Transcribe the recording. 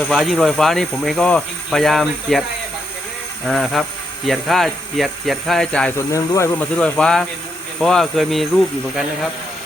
ฟ้ายิ่งรถไฟฟ้านี่ผมเองก็พยายามเจียด ครับเจียดค่าใช้จ่ายส่วนหนึ่งด้วยเพื่อมาซื้อรถไฟฟ้า เพราะว่าเคยมีรูปอยู่เหมือนกันนะครับ